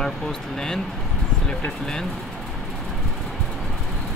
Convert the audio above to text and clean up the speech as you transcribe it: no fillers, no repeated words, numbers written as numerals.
Post length, selected length.